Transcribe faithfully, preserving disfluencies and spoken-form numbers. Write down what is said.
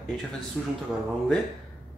A gente vai fazer isso junto agora, vamos ver?